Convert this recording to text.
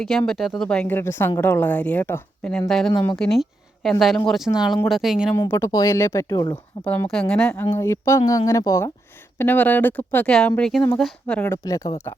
പറ്റാത്തത് ഭയങ്കര ഒരു സങ്കടമുള്ള കാര്യമാണ് കേട്ടോ. പിന്നെ എന്തായാലും നമുക്കിനി എന്തായാലും കുറച്ച് നാളും കൂടെയൊക്കെ ഇങ്ങനെ മുമ്പോട്ട് പോയല്ലേ പറ്റുള്ളൂ. അപ്പോൾ നമുക്ക് എങ്ങനെ അങ്ങ് ഇപ്പോൾ അങ്ങ് അങ്ങനെ പോകാം. പിന്നെ വിറകടുപ്പൊക്കെ ആകുമ്പോഴേക്കും നമുക്ക് വിറകടുപ്പിലൊക്കെ വെക്കാം.